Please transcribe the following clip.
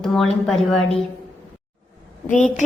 Morning പരിപാടി. വീട്ടിൽ.